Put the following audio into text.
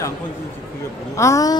안 꺼진지 그게 모르. 아.